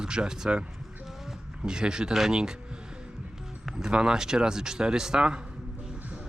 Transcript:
Rozgrzewce. Dzisiejszy trening 12 razy 400.